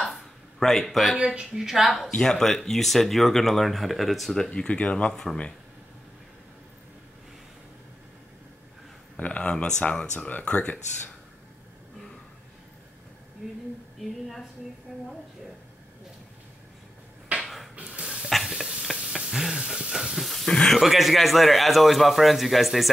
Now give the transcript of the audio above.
Right, but on your travels. Yeah, but you said you were going to learn how to edit so that you could get them up for me. I'm a silence of the crickets. You didn't ask me if I wanted to. Yeah. We'll catch you guys later. As always, my friends, you guys stay safe.